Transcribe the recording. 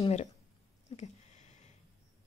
വരും. ഓക്കെ.